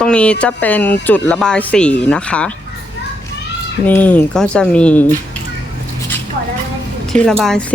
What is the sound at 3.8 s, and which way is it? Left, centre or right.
Speech, centre.